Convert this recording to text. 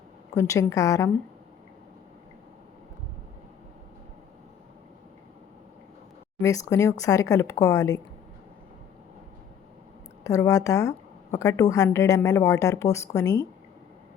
కొంచెం కారం వేసుకొని ఒకసారి కలుపుకోవాలి. తరువాత ఒక 200 ml water పోసుకొని.